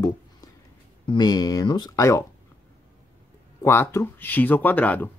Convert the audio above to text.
Menos, aí ó, 4x ao quadrado.